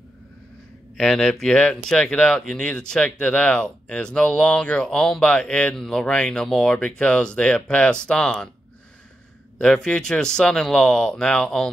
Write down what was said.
And if you haven't checked it out, you need to check that out. It's no longer owned by Ed and Lorraine no more because they have passed on. Their future son-in-law now owns.